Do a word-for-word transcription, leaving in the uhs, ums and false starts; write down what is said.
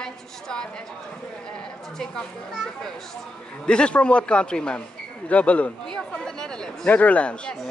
To start as uh, to take off the, the first. This is from what country, ma'am? The balloon. We are from the Netherlands. Netherlands. Yes.